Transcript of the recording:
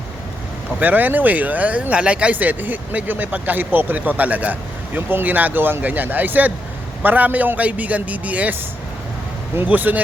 Oh, pero anyway, nga, like I said, medyo may pagkahipokrito talaga yung pong ginagawang ganyan. I said, marami akong kaibigan DDS. Kung gusto nila